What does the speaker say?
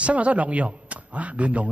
啥物叫做农药？啊？恁农。